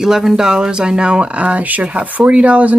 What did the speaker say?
$11. I know I should have $40 in